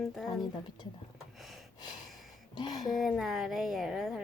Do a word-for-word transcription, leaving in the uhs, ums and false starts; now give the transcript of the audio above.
아니다, 밑에다. 그날에 예루살렘.